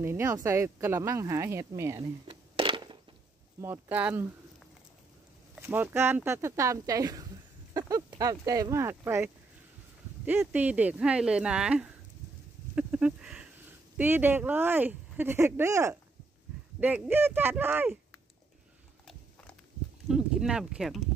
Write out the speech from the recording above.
นี่แนวใส่กะละมังหาเห็ดแม่นี่ หมดกัน หมดกัน ถ้าตามใจ ตามใจมากไป ตีเด็กให้เลยนะ ตีเด็กเลย เด็กดื้อ เด็กดื้อจัดเลย กินน้ำแข็ง